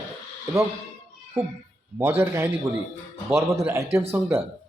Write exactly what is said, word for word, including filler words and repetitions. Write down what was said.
এবং খুব মজার কাহিনী বলি, বরবাদের আইটেম সংটা।